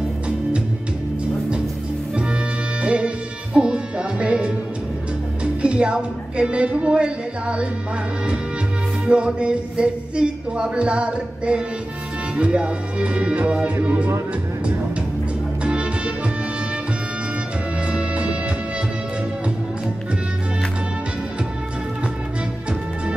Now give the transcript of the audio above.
Escúchame, que aunque me duele el alma, yo necesito hablarte y así lo haré.